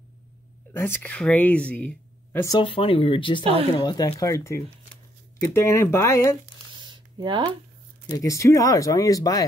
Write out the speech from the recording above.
That's crazy. That's so funny. We were just talking about that card, too. Get there and buy it. Yeah? Like, it's $2. Why don't you just buy it?